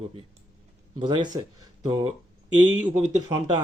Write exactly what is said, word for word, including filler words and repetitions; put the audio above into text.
Copy. বোঝা গেছে? তো এই উপবৃত্তির ফর্মটা।